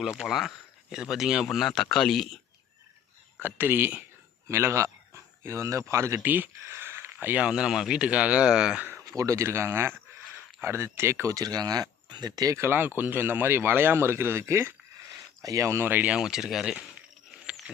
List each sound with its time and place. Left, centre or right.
0.0 s a man's voice: centre
3.4 s speech: right
4.4 s speech: right
6.1 s a sound: right
7.3 s speech: centre
9.0 s speech: right
11.3 s speech: right
12.5 s speech: right
15.4 s speech: right
15.9 s speech: right
16.1 s speech: centre
17.5 s a sound: centre